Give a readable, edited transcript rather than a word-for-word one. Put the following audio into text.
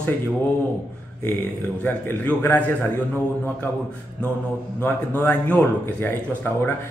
Se llevó, o sea, el río, gracias a Dios, no acabó, no dañó lo que se ha hecho hasta ahora.